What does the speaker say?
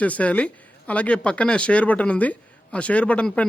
చేసేయాలి. అలాగే పక్కనే షేర్ బటన్ ఉంది. ఆ షేర్ బటన్ పైన.